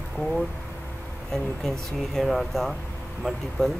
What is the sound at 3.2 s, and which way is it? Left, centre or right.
Speech, centre.